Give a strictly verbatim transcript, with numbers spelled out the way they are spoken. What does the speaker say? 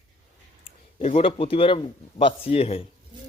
এই গরুটা প্রতিবারে বাচ্চিয়ে হয়।